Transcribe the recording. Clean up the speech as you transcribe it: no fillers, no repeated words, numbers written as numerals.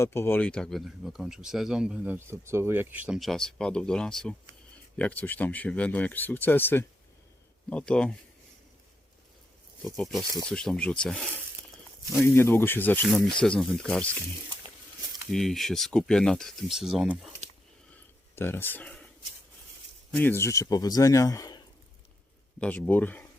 Ale powoli i tak będę chyba kończył sezon. Będę co jakiś tam czas wpadał do lasu. Jak coś tam się będą, jakieś sukcesy, no to po prostu coś tam rzucę. No i niedługo się zaczyna mi sezon wędkarski i się skupię nad tym sezonem teraz. No nic, życzę powodzenia. Darz bór.